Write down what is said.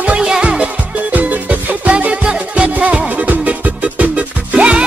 뭐야, 살 빠질 것 같아.